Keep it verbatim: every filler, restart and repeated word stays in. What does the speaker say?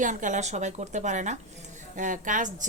Colour সবাই করতে পারে না। কাজ।